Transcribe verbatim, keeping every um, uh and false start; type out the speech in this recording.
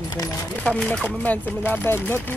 If I make up my mind, say me not buy nothing.